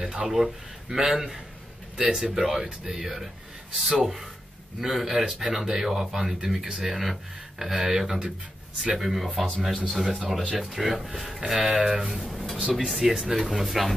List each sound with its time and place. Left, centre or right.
0.0 s speech: centre
12.1 s speech: centre